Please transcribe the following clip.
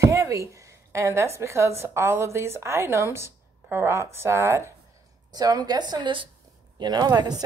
Heavy, and that's because all of these items, peroxide. So I'm guessing this, you know, like I said,